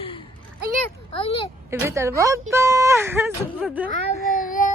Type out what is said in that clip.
Anne, anne. Evet araba hoppa zıpladı.